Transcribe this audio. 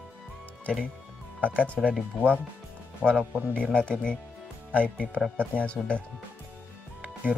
Jadi paket sudah dibuang, walaupun di NAT ini IP private-nya sudah.